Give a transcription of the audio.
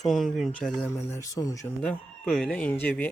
Son güncellemeler sonucunda böyle ince bir